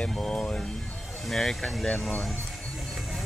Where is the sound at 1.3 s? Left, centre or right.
Centre.